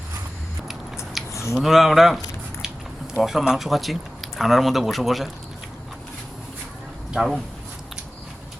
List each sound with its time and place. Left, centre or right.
1.3 s a sound: left
1.5 s speech: centre
7.1 s speech: centre